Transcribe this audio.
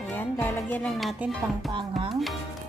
Ayan, lalagyan lang natin pang paanghang.